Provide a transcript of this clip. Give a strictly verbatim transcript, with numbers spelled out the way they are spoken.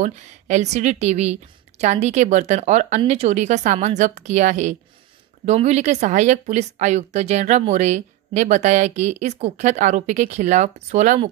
L C D T V, चांदी के बर्तन और अन्य चोरी का सामान जब्त किया है। डोंबिवली के सहायक पुलिस आयुक्त जयराम मोरे ने बताया कि इस कुख्यात आरोपी के खिलाफ सोलह।